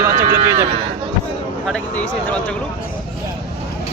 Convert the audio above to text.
বাচ্চাগুলো পেয়ে যাবেন হাটে কিন্তু এই সাইজের বাচ্চাগুলো।